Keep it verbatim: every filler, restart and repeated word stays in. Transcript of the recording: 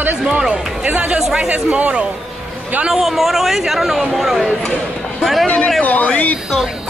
This moro. It's not just rice, it's moro. Y'all know what moro is? Y'all don't know what moro is. I don't know what I want.